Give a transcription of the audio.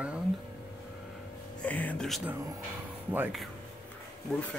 Around, and there's no, like, roof.